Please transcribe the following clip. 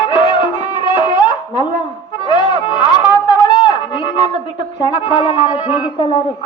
ನಲ್ಲ, ನಿನ್ನನ್ನು ಬಿಟ್ಟು ಕ್ಷಣಕಾಲ ನಾನು ಜೀವಿಸಲಾರೆ.